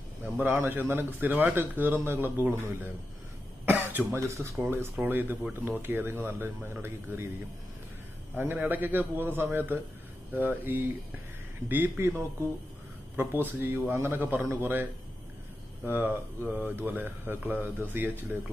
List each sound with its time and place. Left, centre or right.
0.2 s a man's voice: right
3.6 s cough: right
4.2 s a man's voice: right
8.4 s a man's voice: right